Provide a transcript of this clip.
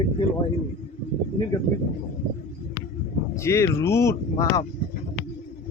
Fail হয়নি। যে root মা।